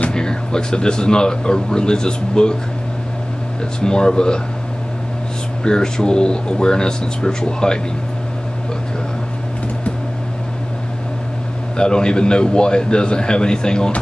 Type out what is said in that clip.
In here. Like I said, this is not a religious book. It's more of a spiritual awareness and spiritual heightening book. I don't even know why it doesn't have anything on.